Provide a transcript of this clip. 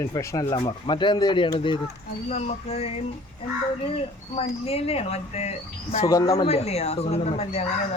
Infection എല്ലാം മാറും. മറ്റേ എന്ത് ചെടിയാണ് ഇത്? അത് നമുക്ക് എന്തോ ഒരു മല്ലിയിലയാണ്, മറ്റേ സുഗന്ധമല്ലിയ. സുഗന്ധമല്ലി അങ്ങനെ.